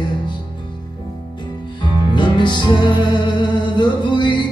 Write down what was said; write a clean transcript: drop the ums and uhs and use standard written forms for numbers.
La missa d'avui.